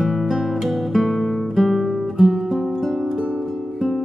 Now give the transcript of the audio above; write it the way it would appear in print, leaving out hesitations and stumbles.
(no speech)